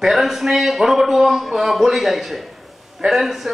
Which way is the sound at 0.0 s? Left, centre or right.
Centre.